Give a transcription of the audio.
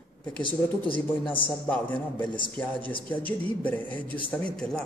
Perché soprattutto se voi in Sabaudia, no? Belle spiagge, spiagge libere, e giustamente là.